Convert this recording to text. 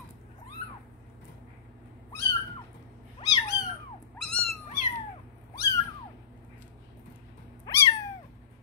(no speech)